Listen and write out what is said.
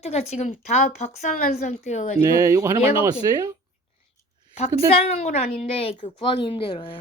가 지금 다 박살난 상태여가지고 네, 요거 하나만 얘밖에- 남았어요? 박살난 건 아닌데 그 구하기 힘들어요.